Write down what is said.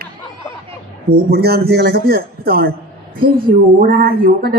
โหผลงานเพลงอะไรครับเนี่ยพี่จอย พี่หิวนะคะหิวก็เดิน